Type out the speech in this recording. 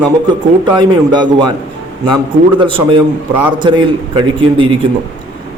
നമുക്ക് കൂട്ടായ്മയുണ്ടാകുവാൻ നാം കൂടുതൽ സമയം പ്രാർത്ഥനയിൽ കഴിക്കേണ്ടിയിരിക്കുന്നു.